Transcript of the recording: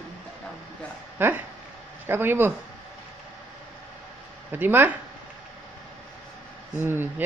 Tak tahu juga. Hah? Cakap apa ibu? Fatimah? Ya.